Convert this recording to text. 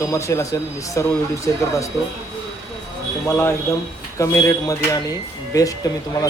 Commercial असेल, मी सर्व video share करत असतो. तुम्हाला एकदम कमी रेटमध्ये आणि बेस्ट मी तुम्हाला.